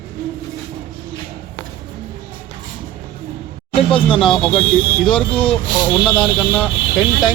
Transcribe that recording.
100% అన్న, ఒకటి ఇదివరకు ఉన్న దానికన్నా 10 టైమ్స్.